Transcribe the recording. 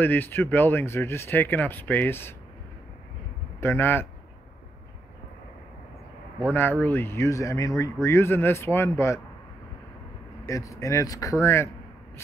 These two buildings are just taking up space. They're not, we're not really using, I mean, we're using this one, but it's in its current